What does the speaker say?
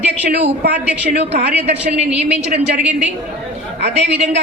అధ్యక్షులు, ఉపాధ్యక్షులు, కార్యదర్శుల్ని నియమించడం జరిగింది. అదేవిధంగా.